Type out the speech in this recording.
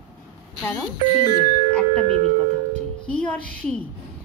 কারণ সিঙ্গেল, একটা বেবির কথা হচ্ছে। He or she.